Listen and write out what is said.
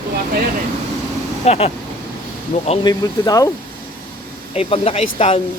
Tuwasa yan eh. Mukhang may multo daw. Eh pag naka-stand,